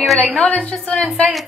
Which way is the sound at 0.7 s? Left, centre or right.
Left.